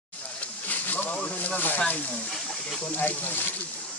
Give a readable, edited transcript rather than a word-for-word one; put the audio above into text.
បងលើកសៃគេខ្លួនឯង។